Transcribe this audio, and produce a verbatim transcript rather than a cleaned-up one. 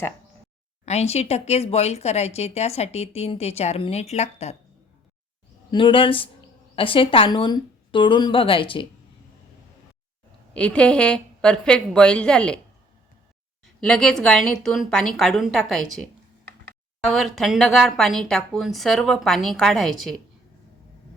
ऐंशी टक्केच बॉईल करायचे, त्यासाठी तीन ते चार मिनिट लागतात. नूडल्स असे ताणून तोडून बघायचे. इथे हे परफेक्ट बॉईल झाले. लगेच गाळणीतून पाणी काढून टाकायचे. त्यावर थंडगार पाणी टाकून सर्व पाणी काढायचे.